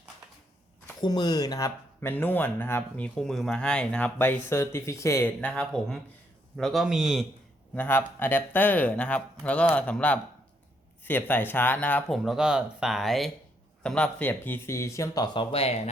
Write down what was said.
คู่มือนะครับ manual นะครับ มีคู่มือมาให้นะครับ ใบ certificate นะครับผม แล้วก็มีนะครับอะแดปเตอร์นะครับ แล้วก็สำหรับ เสียบสายชาร์จนะครับผมแล้วก็สายสำหรับเสียบ PC เชื่อมต่อซอฟต์แวร์นะ